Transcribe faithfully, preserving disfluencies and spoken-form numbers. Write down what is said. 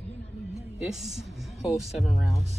This holds seven rounds.